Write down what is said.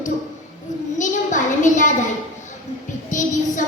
ഒന്നിനും ഫലമില്ലാതായി. പിറ്റേ ദിവസം.